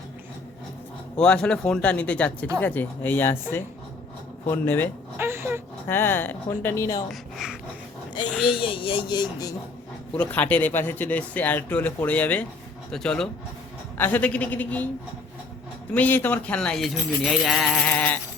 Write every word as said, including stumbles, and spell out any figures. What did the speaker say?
ও আসলে ফোনটা নিতে চাচ্ছে, ঠিক আছে? এই আসছে, ফোন নেবে। হ্যাঁ, ফোনটা নিয়ে নাও। এই এই এই এই এই এই পুরো খাটের এপাশে চলে এসছে, আর একটু হলে পড়ে যাবে। তো চলো আসলে কি দেখি দেখি তুমি এই তোমার খেলনা, এই যে ঝুনঝুনি, এই।